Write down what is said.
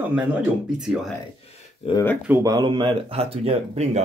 Mert nagyon pici a hely. Megpróbálom, mert hát ugye bringával.